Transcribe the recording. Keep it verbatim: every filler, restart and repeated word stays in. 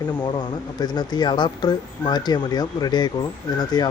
മോഡമാണ്. അപ്പോൾ ഇതിനകത്ത് ഈ അഡാപ്റ്റർ മാറ്റിയാൽ മതിയാവും, റെഡി ആയിക്കോളും. ഇതിനകത്ത് ഈ.